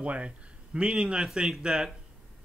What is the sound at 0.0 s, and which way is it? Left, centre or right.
A man's voice, right.